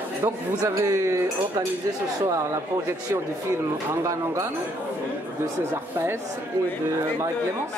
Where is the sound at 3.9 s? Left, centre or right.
Right.